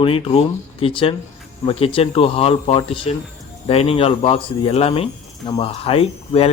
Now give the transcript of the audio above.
Unit room, kitchen, நம்ம kitchen to hall partition, dining hall box, இது எல்லாமே நம்ம ஹை.